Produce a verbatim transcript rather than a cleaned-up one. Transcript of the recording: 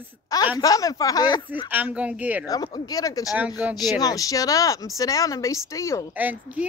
I'm, I'm coming for her. This is, I'm gonna get her. I'm gonna get her because she, I'm gonna get she won't her. shut up and sit down and be still. And you.